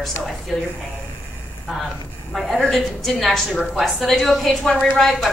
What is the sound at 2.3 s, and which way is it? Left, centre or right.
A woman's voice, centre.